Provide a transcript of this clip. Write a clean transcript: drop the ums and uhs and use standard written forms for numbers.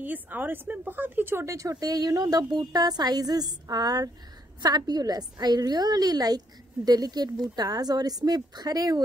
और इसमें बहुत ही छोटे छोटे, you know the buta sizes are fabulous. I really like delicate buttas और इसमें भरे हुए।